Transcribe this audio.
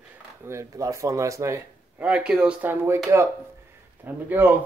We had a lot of fun last night. All right, kiddos, time to wake up. Time to go.